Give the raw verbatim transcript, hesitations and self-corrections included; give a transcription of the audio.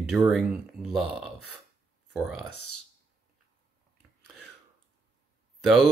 Enduring love for us. Those